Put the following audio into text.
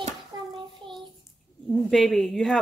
On my face. Baby, you have